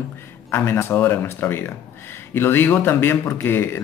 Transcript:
amenazadora en nuestra vida. Y lo digo también porque